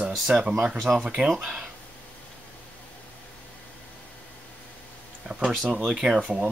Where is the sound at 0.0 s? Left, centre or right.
Right.